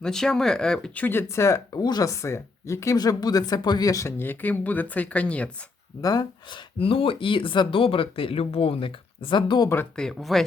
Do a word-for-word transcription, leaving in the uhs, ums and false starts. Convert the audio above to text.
Ночами е, чудяться ужасы, яким же буде це повішення, яким буде цей конець. Да? Ну і задобрити любовник, задобрити весь.